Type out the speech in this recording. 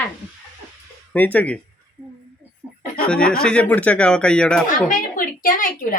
നീച്ചോക്കി ഷിജെ പിടിച്ചൊക്കെ കയ്യോടെ. അപ്പൊ പിടിക്കാനയക്കൂല.